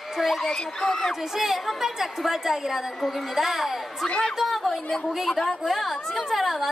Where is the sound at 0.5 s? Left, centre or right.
Centre.